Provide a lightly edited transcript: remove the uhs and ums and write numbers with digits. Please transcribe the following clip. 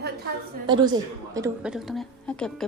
ไปดูสิ ไปดู ไปดูตรงนี้ให้เก็บเก็บ